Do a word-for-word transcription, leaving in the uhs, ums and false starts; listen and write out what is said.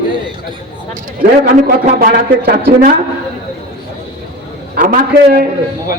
যাই হোক, আমি কথা বাড়াতে চাচ্ছি না। আমাকে।